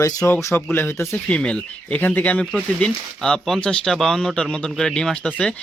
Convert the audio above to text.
সবগুলো হইতেছে ফিমেল। এখান থেকে আমি প্রতিদিন 50টা 52টার মতন করে ডিম আসতেছে।